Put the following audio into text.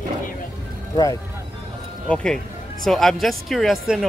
Right. Okay. So I'm just curious to know.